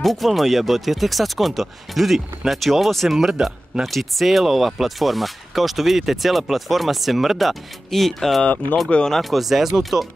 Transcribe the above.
Bukvalno jebote, ja tek sad skonto. Ljudi, znači ovo se mrda, znači cela ova platforma. Kao što vidite, cela platforma se mrda i mnogo je onako zeznuto.